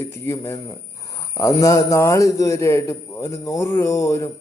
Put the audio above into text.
എത്തിക്കുമെന്ന്. അന്ന് നാളിതുവരെയായിട്ട് ഒരു 100 രൂപ പോലും.